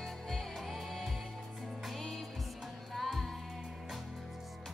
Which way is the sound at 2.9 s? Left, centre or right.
Centre.